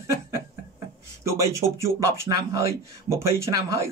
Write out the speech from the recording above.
ទោះបីឈប់ជក់10ឆ្នាំហើយ20ឆ្នាំហើយ។